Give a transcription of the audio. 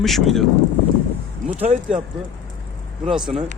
Mıydı? Müteahhit yaptı burasını.